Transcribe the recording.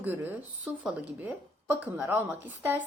Görü, su falı gibi bakımlar almak isterseniz.